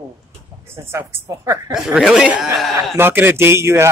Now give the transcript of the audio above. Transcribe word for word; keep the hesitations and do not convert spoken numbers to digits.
Since I was born. Really? I'm not gonna date you.